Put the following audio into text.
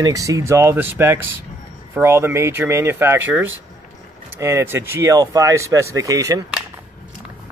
Exceeds all the specs for all the major manufacturers, and it's a GL5 specification.